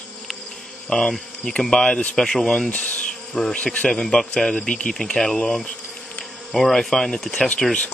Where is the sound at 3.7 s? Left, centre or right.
Centre.